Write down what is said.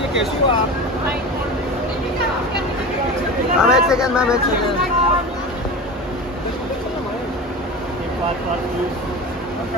कैसी हो आप? मैम एक सेकंड, मैम एक सेकंड।